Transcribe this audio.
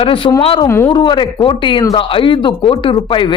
ಸರಿಸುಮಾರು 3.5 ಕೋಟಿಯಿಂದ 5 ಕೋಟಿ ರೂಪಾಯಿ.